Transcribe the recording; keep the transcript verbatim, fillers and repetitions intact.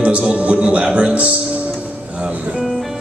Those old wooden labyrinths. Um,